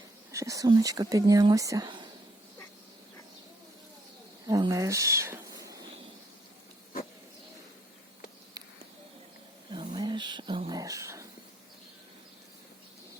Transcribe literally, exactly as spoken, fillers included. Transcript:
Вже сонечко піднялося. Але ж, але ж, але ж.